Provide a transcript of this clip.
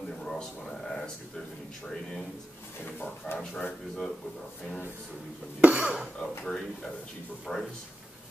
Then we're also going to ask if there's any trade-ins and if our contract is up with our parents so we can get an upgrade at a cheaper price.